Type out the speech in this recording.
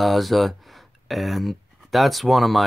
And that's one of my